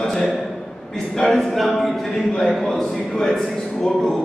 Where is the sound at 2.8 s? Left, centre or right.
Centre.